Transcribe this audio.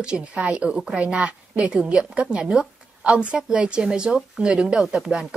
Triển khai ở Ukraine để thử nghiệm cấp nhà nước. Ông Sergei Chemezov, người đứng đầu tập đoàn.